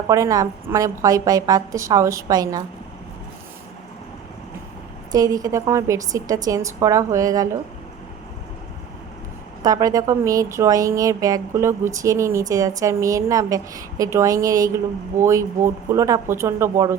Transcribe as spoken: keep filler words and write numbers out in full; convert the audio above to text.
করে না, মানে ভয় পায়, পাততে সাহস পায় না। তো এইদিকে দেখো আমার বেডশিটটা চেঞ্জ করা হয়ে গেল। তারপরে দেখো মেয়ের ড্রয়িংয়ের ব্যাগগুলো গুছিয়ে নিয়ে নিচে যাচ্ছে। আর মেয়ের না এই ড্রয়িংয়ের এইগুলো বই বোর্ডগুলো না প্রচণ্ড বড়।